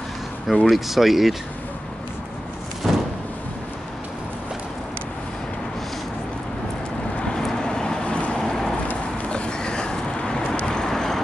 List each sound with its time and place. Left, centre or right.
0.5 s speech: centre
2.8 s a sound: centre
7.2 s vehicle: centre
8.1 s vehicle: left
8.4 s vehicle: centre
10.8 s vehicle: centre